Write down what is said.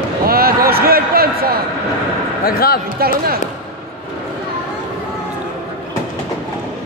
Ouais, dangereux Elton, ça. Pas grave. Une talonnade.